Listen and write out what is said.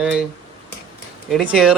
എടി ചേറ്.